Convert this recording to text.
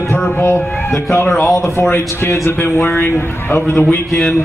Purple, the color all the 4-H kids have been wearing over the weekend.